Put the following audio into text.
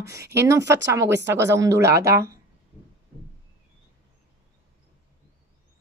e non facciamo questa cosa ondulata.